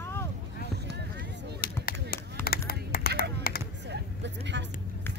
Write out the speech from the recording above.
So let's pass.